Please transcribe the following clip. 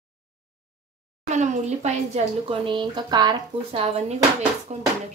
మనం ఉల్లిపాయలు జల్లుకొని ఇంకా కారపూస అవన్నీ కూడా వేసుకొని తినొచ్చు.